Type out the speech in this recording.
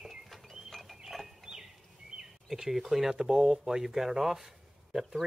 Make sure you clean out the bowl while you've got it off. Step 3.